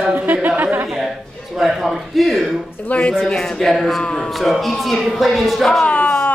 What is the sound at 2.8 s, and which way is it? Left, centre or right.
Speech, left.